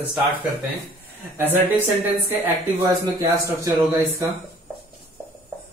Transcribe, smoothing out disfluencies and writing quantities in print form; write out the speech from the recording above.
Start करते हैं। Assertive sentence के एक्टिव वॉइस में क्या स्ट्रक्चर होगा इसका?